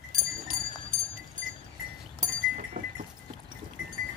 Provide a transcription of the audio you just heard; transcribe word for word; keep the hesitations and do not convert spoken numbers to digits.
(no speech)